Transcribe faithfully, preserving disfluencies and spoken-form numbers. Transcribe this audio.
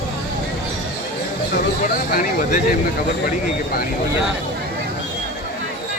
ખબર પડે ને પાણી વધે છે, એમને ખબર પડી ગઈ કે પાણી વધે છે.